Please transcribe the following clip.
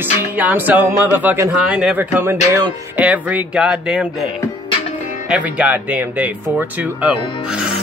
See, I'm so motherfucking high, never coming down every goddamn day. Every goddamn day. 420.